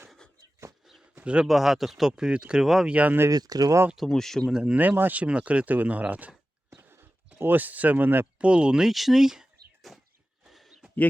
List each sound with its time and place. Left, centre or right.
1.2 s a man's voice: centre
1.5 s speech: centre
2.9 s speech: right
3.2 s speech: right
3.9 s speech: centre
4.5 s speech: centre
4.8 s speech: right
6.8 s a sound: right
7.3 s speech: right
8.4 s speech: centre
10.4 s a sound: centre